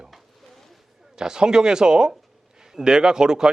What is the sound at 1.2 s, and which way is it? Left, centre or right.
A man's voice, centre.